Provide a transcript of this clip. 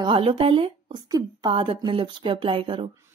लगा लो पहले, उसके बाद अपने लिप्स पे अप्लाई करो।